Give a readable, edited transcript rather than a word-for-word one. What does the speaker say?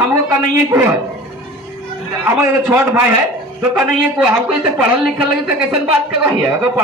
हमको कन्हैया को है, हमर एगो छोट भाई है तो कन्हैया को हमको इसे पढ़ल लिखल लगे तो कैसन बात कर रही है। अगर।